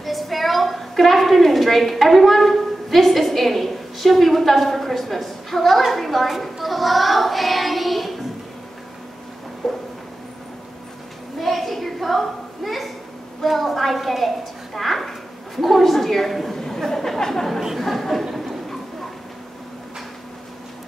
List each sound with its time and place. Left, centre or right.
0.0 s a woman's voice: centre
6.4 s child singing: centre
9.6 s speech: centre
11.4 s a sound: centre
12.6 s a woman's voice: centre
16.5 s a sound: centre
16.8 s a woman's voice: centre